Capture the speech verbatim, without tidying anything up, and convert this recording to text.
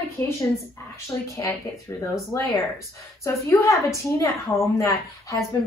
Medications actually can't get through those layers. So if you have a teen at home that has been